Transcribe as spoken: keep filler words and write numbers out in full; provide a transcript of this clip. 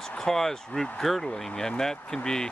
Caused root girdling, and that can be